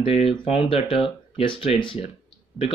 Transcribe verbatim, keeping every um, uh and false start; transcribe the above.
They found that uh, S strains here. Because